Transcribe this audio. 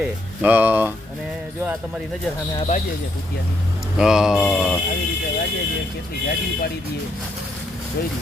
અને જો આ તમારી નજર સામે આ બાજે છે કુતિયાની. આવી રીતે વાજે છે, કેટલી ગાડી ઉપાડી દઈએ જોઈ.